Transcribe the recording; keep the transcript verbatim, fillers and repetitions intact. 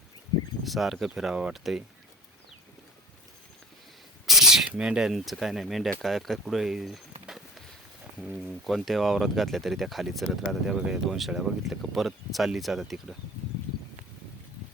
सारखं फिरावं वाटतंय. मेंढ्यांचं काय नाही, मेंढ्या काय काय कुठे कोणत्या वावरात घातल्या तरी त्या खाली चरत राहतात. त्या बघा, या दोन शेळ्या बघितल्या का परत चाललीच आता तिकडं.